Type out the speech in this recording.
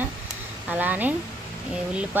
అలానే ఈ ఉల్లిపాయ.